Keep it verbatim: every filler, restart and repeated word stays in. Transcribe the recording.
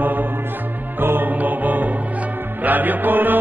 Como vos, Radio Color.